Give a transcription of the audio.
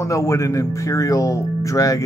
Don't know what an Imperial Dragon